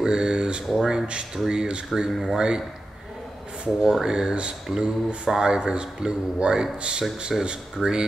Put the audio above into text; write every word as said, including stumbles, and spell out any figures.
Is orange, three is green, white, four is blue, five is blue, white, six is green.